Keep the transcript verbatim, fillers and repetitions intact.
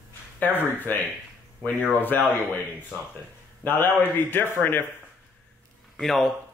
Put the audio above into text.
Everything when you're evaluating something. Now that would be different if, you know,